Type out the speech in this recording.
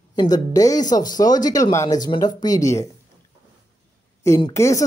In the days of surgical management of PDA. In cases